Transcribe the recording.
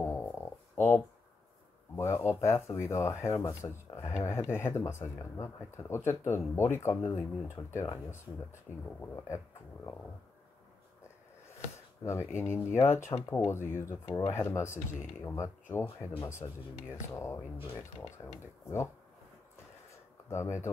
뭐야, a bath with a hair massage, head massage였나? 하여튼 어쨌든 머리 감는 의미는 절대로 아니었습니다. 틀린 거고요. F고요. 그 다음에 in India, shampoo was used for head massage. 이거 맞죠? Head massage를 위해서 인도에서 사용됐고요. 그 다음에 the